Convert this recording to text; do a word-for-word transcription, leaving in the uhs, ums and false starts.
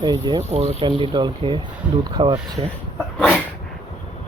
এই যে ওর ক্যান্ডি ডলকে দুধ খাওয়াচ্ছে।